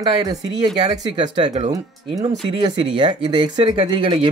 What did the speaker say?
2000 சிறிய கேலக்சி கிளஸ்டர்களும் இன்னும் சிறிய சிறிய இந்த எக்ஸ்ரே கதிர்களை